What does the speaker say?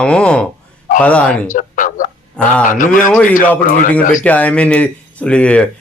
పదా అని. నువ్వేమో ఈ లోపల మీటింగ్ పెట్టి ఆమె అసలు.